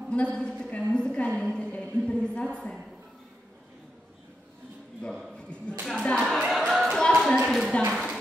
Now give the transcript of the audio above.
У нас будет такая музыкальная импровизация. Да. Да. Классный ответ, да.